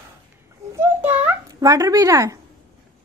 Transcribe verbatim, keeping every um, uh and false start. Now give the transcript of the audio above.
Water P रहा है।